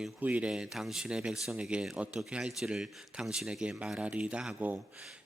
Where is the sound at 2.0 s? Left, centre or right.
Centre.